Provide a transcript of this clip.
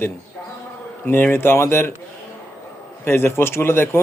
দিন। নিয়মিত আমাদের পেজের পোস্টগুলো দেখুন।